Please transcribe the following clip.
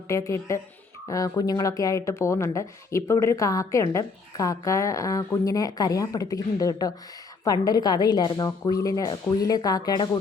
മുട്ടയൊക്കെ ഇട്ട് കുഞ്ഞുങ്ങളൊക്കെ ആയിട്ട് പോകുന്നുണ്ട്. ഇപ്പോൾ ഇവിടെ ഒരു കാക്കയുണ്ട്. കാക്ക കുഞ്ഞിനെ കരയാൻ പഠിപ്പിക്കുന്നുണ്ട് കേട്ടോ. പണ്ടൊരു കഥയില്ലായിരുന്നോ, കുയിൽ കാക്കയുടെ.